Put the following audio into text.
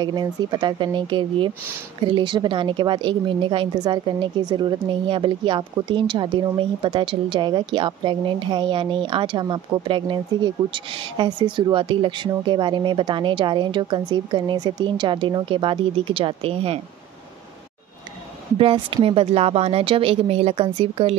Pregnancy पता करने के लिए रिलेशन बनाने के बाद एक महीने का इंतज़ार करने की ज़रूरत नहीं है, बल्कि आपको 3-4 दिनों में ही पता चल जाएगा कि आप प्रेग्नेंट हैं या नहीं। आज हम आपको प्रेगनेंसी के कुछ ऐसे शुरुआती लक्षणों के बारे में बताने जा रहे हैं जो कंसीव करने से 3-4 दिनों के बाद ही दिख जाते हैं। ब्रेस्ट में बदलाव आना। जब एक महिला कंसीव कर